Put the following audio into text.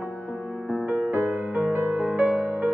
(no speech)